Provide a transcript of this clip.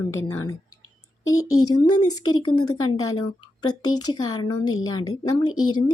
ഉണ്ടെന്നാണ്. ഇനി ഇരുന്ന് നിസ്കരിക്കുന്നത് കണ്ടാലോ, പ്രത്യേകിച്ച് കാരണമൊന്നും ഇല്ലാണ്ട് നമ്മൾ ഇരുന്ന്.